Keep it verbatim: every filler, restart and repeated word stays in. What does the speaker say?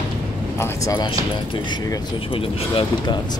Átszállási lehetőséget, hogy hogyan is lehet itt átszállni.